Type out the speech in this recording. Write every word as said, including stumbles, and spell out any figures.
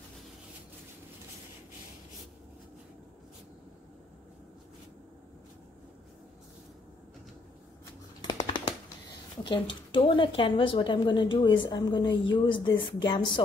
Okay, and to tone a canvas, what I'm gonna do is I'm gonna use this Gamsol.